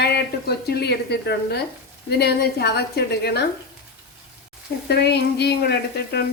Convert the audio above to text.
7-8 കൊച്ചുള്ളി എടുത്തിട്ടുണ്ട്. ഇതിനെ ഒന്ന് ചതച്ചെടുക്കണം. ഇത്രയും ഇഞ്ചിയും കൂടെ എടുത്തിട്ടുണ്ട്.